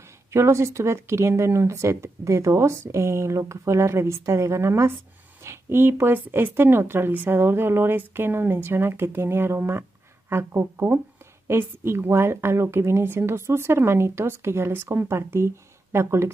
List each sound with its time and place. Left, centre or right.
0.3 s a woman's voice: right